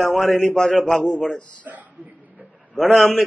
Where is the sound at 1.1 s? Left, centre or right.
Left.